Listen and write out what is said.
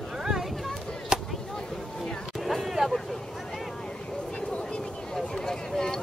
All right. That's a double team.